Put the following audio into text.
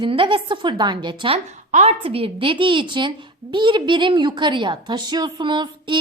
Ve sıfırdan geçen artı 1 dediği için bir birim yukarıya taşıyorsunuz.